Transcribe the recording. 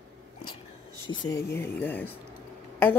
She said, yeah, you guys. I